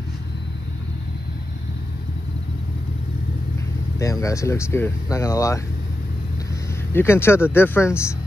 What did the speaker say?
Damn, guys, it looks good, not gonna lie. You can tell the difference.